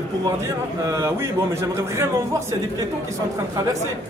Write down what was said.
Pouvoir dire oui, bon, mais j'aimerais vraiment voir s'il y a des piétons qui sont en train de traverser.